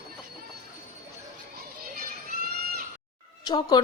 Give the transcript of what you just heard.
Chokor.